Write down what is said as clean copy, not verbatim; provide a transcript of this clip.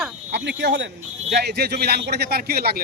আপনি কে হলেন? যে জমি দান করেছে তার কি লাগলেন?